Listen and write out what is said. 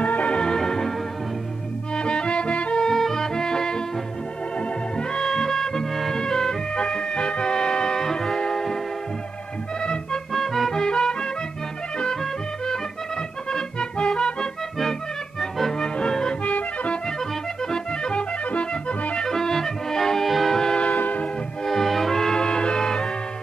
(no speech)